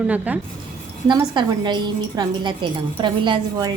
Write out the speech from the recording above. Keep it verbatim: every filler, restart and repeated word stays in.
नका. नमस्कार मंडळी, मी प्रमिला तेलंग, प्रमिलाज वर्ल्ड.